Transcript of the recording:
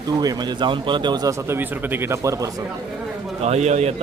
Two way म्हणजे जाऊन परत येऊचं असं तर 20 रुपये तिकीट पर पर्सन. तर हय येता.